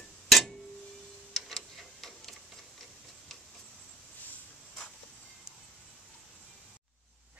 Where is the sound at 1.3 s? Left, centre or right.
Centre.